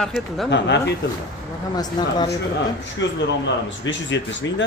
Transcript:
Narxi aytildimi? Ha, narxi aytildi. Hammasi narxlari aytilibdi. Uch ko'zli romlarimiz 570 mingdan.